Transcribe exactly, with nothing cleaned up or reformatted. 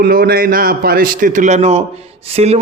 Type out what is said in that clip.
లోనైన పరిస్థితులను సిలువ.